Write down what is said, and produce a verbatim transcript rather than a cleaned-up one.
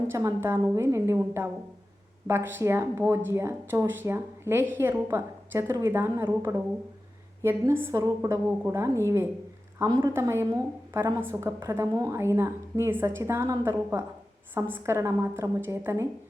ప్రపంచమంతా నువ్వే నిండి ఉంటావు. భక్ష్య, భోజ్య, చోష్య, లేహ్య రూప చతుర్విధాన్న రూపుడవు, యజ్ఞస్వరూపుడవు కూడా నీవే. అమృతమయము పరమ సుఖప్రదము అయిన నీ సచ్చిదానందరూప సంస్కరణ మాత్రము చేతనే.